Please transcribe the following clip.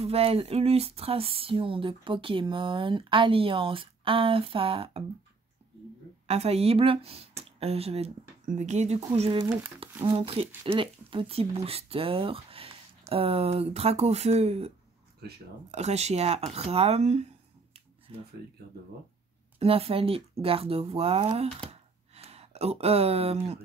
Nouvelle illustration de Pokémon, Alliance Infaillible. Je vais bugger. Du coup, je vais vous montrer les petits boosters. Dracaufeu, Reshiram, Nymphali Gardevoir. Nymphali Gardevoir.